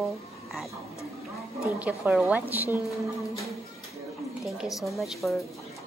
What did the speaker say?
At thank you for watching. Thank you so much for